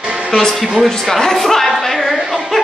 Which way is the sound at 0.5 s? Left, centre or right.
Centre.